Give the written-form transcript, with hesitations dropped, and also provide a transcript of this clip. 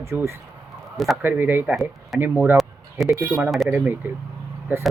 Juice जो साखर विरहित आहे आणि मोरा हे देखील तुम्हाला माझ्याकडे मिळतील. तर.